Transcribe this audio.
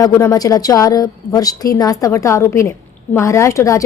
ગુનામાં છેલ્લા 4 વર્ષથી નાસતા ફરતા આરોપીને મહારાષ્ટ્ર રાજ્ય.